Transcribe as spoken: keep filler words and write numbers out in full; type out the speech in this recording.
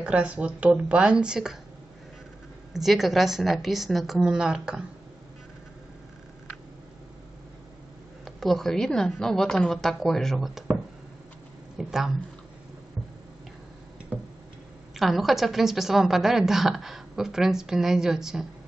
Как раз вот тот бантик, где как раз и написано «Коммунарка». Плохо видно, но вот он вот такой же вот. И там. А, ну хотя, в принципе, если вам подарят, да, вы, в принципе, найдете.